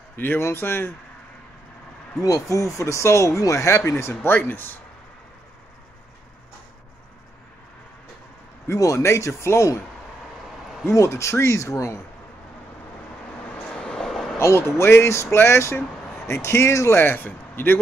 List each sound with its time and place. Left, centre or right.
0.1 s speech: left
2.2 s speech: left
4.0 s speech: left
8.6 s speech: left
10.9 s speech: left
13.7 s vehicle: centre
14.4 s speech: left
17.0 s a man's voice: left